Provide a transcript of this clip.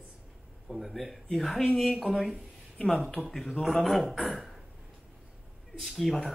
こんなね。意外にこの今の撮ってる動画も敷居は高